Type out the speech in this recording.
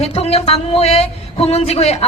대통령 박모의 공흥지구의.